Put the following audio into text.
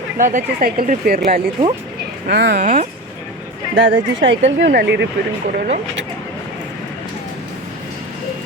दादाची सायकल रिपेअरला आली तू? हां, दादाची सायकल घेऊन आली रिपेअरिंग करायला.